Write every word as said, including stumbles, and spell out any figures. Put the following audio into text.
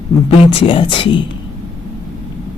বেঁচে আছি।